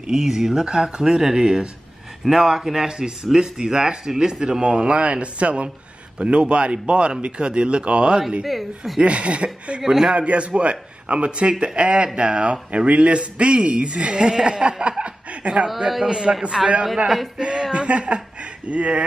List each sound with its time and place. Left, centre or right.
0.0 s speech: centre
0.7 s speech: right
4.8 s speech: right
8.5 s a woman's voice: centre
9.0 s speech: right
9.8 s speech: centre
10.1 s speech: right
14.3 s speech: right
14.6 s speech: right
16.0 s speech: right
16.6 s a woman's voice: centre
17.4 s a sound: right
17.7 s speech: right